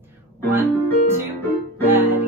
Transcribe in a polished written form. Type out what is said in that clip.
1, 2, ready.